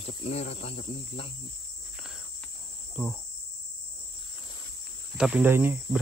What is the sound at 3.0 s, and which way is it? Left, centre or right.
Speech, centre.